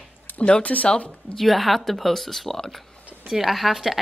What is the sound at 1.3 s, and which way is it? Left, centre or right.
A woman's voice, centre.